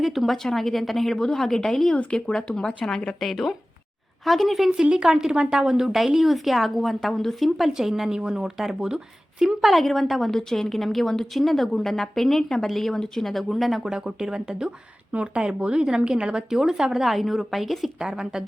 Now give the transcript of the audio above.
ತುಂಬ ಚೆನ್ನಾಗಿದೆ ಅಂತಲೇ ಹೇಳ್ಬೋದು. ಹಾಗೆ ಡೈಲಿ ಯೂಸ್ಗೆ ಕೂಡ ತುಂಬ ಚೆನ್ನಾಗಿರುತ್ತೆ ಇದು. ಹಾಗೆಯೇ ಫ್ರೆಂಡ್ಸ್, ಇಲ್ಲಿ ಕಾಣ್ತಿರುವಂಥ ಒಂದು ಡೈಲಿ ಯೂಸ್ಗೆ ಆಗುವಂಥ ಒಂದು ಸಿಂಪಲ್ ಚೈನ್ನ ನೀವು ನೋಡ್ತಾ ಇರ್ಬೋದು. ಸಿಂಪಲ್ ಆಗಿರುವಂಥ ಒಂದು ಚೈನ್ಗೆ ನಮಗೆ ಒಂದು ಚಿನ್ನದ ಗುಂಡನ್ನು, ಪೆಂಡೆಂಟ್ನ ಬದಲಿಗೆ ಒಂದು ಚಿನ್ನದ ಗುಂಡನ್ನು ಕೂಡ ಕೊಟ್ಟಿರುವಂಥದ್ದು ನೋಡ್ತಾ ಇರ್ಬೋದು. ಇದು ನಮಗೆ 47,500 ರೂಪಾಯಿಗೆ ಸಿಗ್ತಾ ಇರುವಂಥದ್ದು.